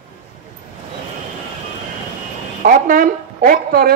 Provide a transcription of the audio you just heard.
Adnan Oktar'ın.